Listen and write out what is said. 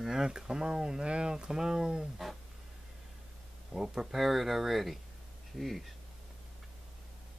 Now, come on now, come on. We'll prepare it already. Jeez.